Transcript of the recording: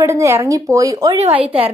ഇവിടുന്ന് ഇറങ്ങിപ്പോയി ഒഴിവായി തരണം.